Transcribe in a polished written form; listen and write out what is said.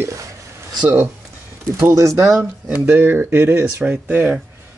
So you pull this down and there it is right there.